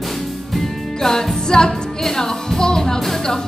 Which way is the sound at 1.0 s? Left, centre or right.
Centre.